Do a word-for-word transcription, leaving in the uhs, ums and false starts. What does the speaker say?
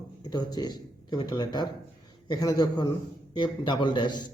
এটা হচ্ছে capital letter. এখানে যখন F double dash.